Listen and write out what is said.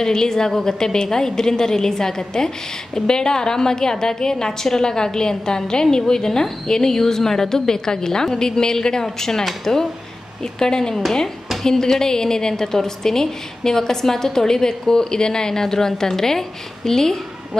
Release ಆಗೋಗುತ್ತೆ ಬೇಗ, ಇದರಿಂದ ರಿಲೀಸ್ ಆಗುತ್ತೆ. ಬೇಡ ಆರಾಮಾಗಿ ಅದಾಗೆ ನ್ಯಾಚುರಲಾಗಿ ಆಗಲಿ ಅಂತ ಅಂದರೆ ನೀವು ಇದನ್ನು ಏನು ಯೂಸ್ ಮಾಡೋದು ಬೇಕಾಗಿಲ್ಲ. ನೋಡಿ, ಇದು ಮೇಲ್ಗಡೆ ಆಪ್ಷನ್ ಆಯಿತು. ಈ ಕಡೆ ನಿಮಗೆ ಹಿಂದ್ಗಡೆ ಏನಿದೆ ಅಂತ ತೋರಿಸ್ತೀನಿ. ನೀವು ಅಕಸ್ಮಾತು ತೊಳಿಬೇಕು ಇದನ್ನು ಏನಾದರೂ ಅಂತಂದರೆ ಇಲ್ಲಿ.